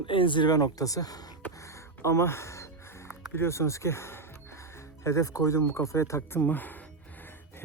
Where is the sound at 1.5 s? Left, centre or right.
Left.